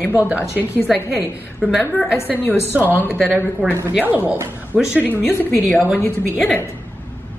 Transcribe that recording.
Baldacci, and he's like, hey, remember I sent you a song that I recorded with Yelawolf? We're shooting a music video. I want you to be in it.